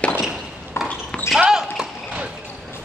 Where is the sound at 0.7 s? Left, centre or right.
Left.